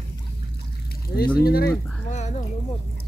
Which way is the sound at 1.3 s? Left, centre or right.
Left.